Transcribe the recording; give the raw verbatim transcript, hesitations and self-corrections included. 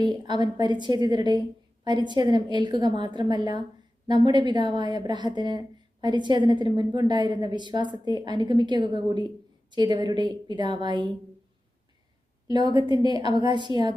അവൻ പരിച്ഛേദിതരുടെ പരിച്ഛേദനം ഏൽക്കുക മാത്രമല്ല, നമ്മുടെ പിതാവായ അബ്രാഹത്തിന് പരിച്ഛേദനത്തിന് മുൻപുണ്ടായിരുന്ന വിശ്വാസത്തെ അനുഗമിക്കുക കൂടി ചെയ്തവരുടെ പിതാവായി. ലോകത്തിന്റെ അവകാശിയാകും.